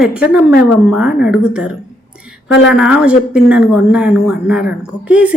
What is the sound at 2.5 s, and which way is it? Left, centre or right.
Speech, left.